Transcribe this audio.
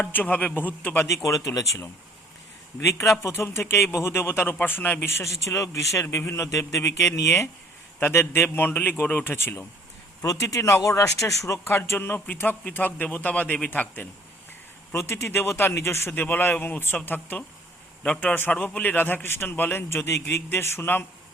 অপরিহার্যভাবে বহুত্ববাদী করে তুলেছিল। গ্রিকরা প্রথম থেকেই বহু দেবতার উপাসনায় বিশ্বাসী ছিল। গ্রিসের বিভিন্ন দেবদেবীকে নিয়ে তাদের দেবমণ্ডলী গড়ে উঠেছিল। প্রতিটি নগর রাষ্ট্রের সুরক্ষার জন্য পৃথক পৃথক দেবতা বা দেবী থাকতেন। প্রতিটি দেবতার নিজস্ব দেবালয় এবং উৎসব থাকত। ডক্টর সর্বপল্লী রাধাকৃষ্ণন বলেন, যদি গ্রিকদের সুনাম